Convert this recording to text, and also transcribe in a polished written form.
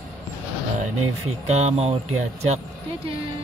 Nah, ini Vika mau diajak. Dadah.